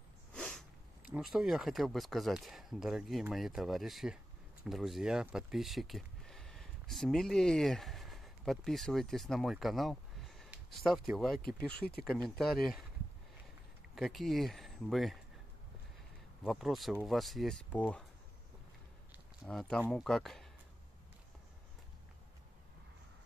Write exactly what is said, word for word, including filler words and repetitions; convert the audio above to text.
Ну что я хотел бы сказать, дорогие мои товарищи, друзья, подписчики. Смелее подписывайтесь на мой канал, ставьте лайки, пишите комментарии, какие бы вопросы у вас есть по тому, как